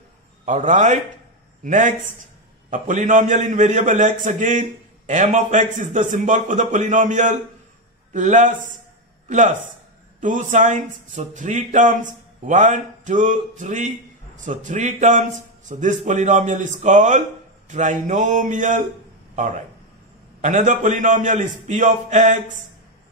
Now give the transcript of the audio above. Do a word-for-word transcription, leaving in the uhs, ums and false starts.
All right. Next, a polynomial in variable x again. M of x is the symbol for the polynomial, plus, plus two signs, so three terms, one, two, three. So three terms. So this polynomial is called trinomial. All right. Another polynomial is p of x.